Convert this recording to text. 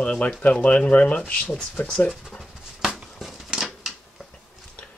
I like that line very much. Let's fix it.